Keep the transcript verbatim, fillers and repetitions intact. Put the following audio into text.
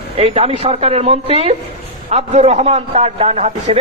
এই দামি সরকারের মন্ত্রী আব্দুর রহমান তার ডান হাত হিসেবে।